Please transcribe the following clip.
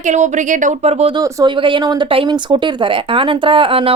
ಕೆಲವೊಬ್ಬರಿಗೆ ಡೌಟ್ ಬರ್ಬೋದು. ಸೊ ಇವಾಗ ಏನೋ ಒಂದು ಟೈಮಿಂಗ್ಸ್ ಕೊಟ್ಟಿರ್ತಾರೆ, ಆ ನಂತರ.